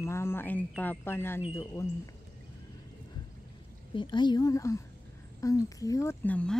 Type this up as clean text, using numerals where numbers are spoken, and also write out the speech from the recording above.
Mama and Papa nandoon. Ayun, ang cute naman.